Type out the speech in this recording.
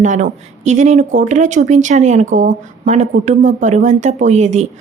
ఇది నేను కోర్టులో చూపించాను అనుకో, మన కుటుంబం పరువంతా పోయేది.